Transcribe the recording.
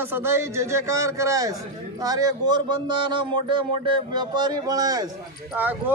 सदाई जय जयकार करायस। तारे गोर बंदाना मोठे मोठे व्यापारी बनायस।